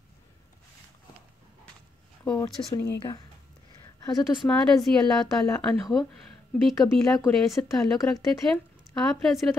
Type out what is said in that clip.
गौर से सुनिएगा। हज़रत उस्मान रज़ी अल्लाह ताला अन्हो भी कबीला कुरैश से ताल्लुक़ रखते थे। आप रज़ी।